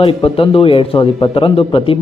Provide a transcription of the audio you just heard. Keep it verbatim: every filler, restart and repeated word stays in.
ಇಪ್ಪತ್ತೊಂದು ಎರಡ್ ಸಾವಿರದ ಇಪ್ಪತ್ತರಂದು ಪ್ರತಿಭಾ.